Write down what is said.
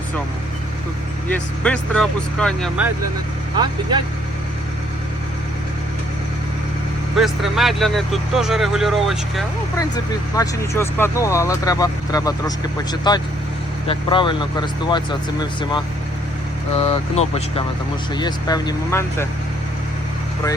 Всьому. Тут є бистре опускання, медленне. А, піднять? Бистре, медленне, тут теж регулювачки. Ну, в принципі, наче нічого складного, але треба трошки почитати, як правильно користуватися цими всіма кнопочками, тому що є певні моменти, про